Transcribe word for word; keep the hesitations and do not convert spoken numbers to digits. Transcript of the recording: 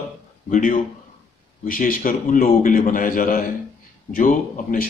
Video विशेषकर उन लोगों के लिए बनाया जा रहा है जो अपने।